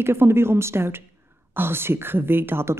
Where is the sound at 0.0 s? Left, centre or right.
Right.